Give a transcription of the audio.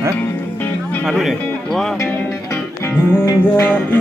Hah? Anu nih. Wah.